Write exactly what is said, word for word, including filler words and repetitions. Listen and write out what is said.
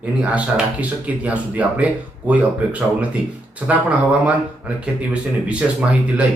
એની આશા રાખી શકીએ ત્યાં સુધી આપણે કોઈ અપેક્ષાઓ નથી. છતાં પણ હવામાન અને ખેતી વિશેની વિશેષ માહિતી લઈ.